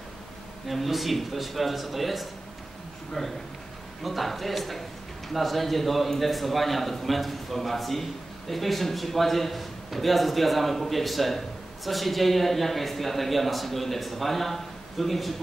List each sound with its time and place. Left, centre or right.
0.7 s a man's voice: centre